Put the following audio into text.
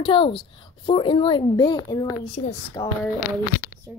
Toes. Four and like bent and like you see the scar, all these.